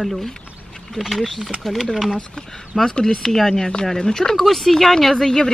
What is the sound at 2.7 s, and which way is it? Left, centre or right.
Speech, right.